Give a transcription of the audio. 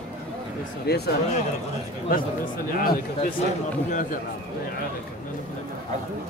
فيصل. بس. فيصل.